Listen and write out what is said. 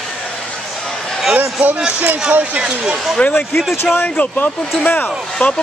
And then pull this shin closer to you. Raylin, keep the triangle. Bump him to mount. Bump him.